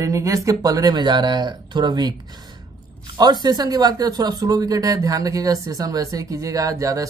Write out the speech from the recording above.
Renegades के पलड़े में जा रहा है, थोड़ा वीक। और सेशन की बात करें थोड़ा स्लो विकेट है, ध्यान रखिएगा सेशन वैसे ही कीजिएगा, ज़्यादा।